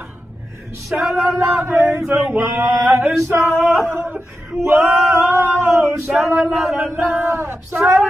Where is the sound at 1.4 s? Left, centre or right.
Right.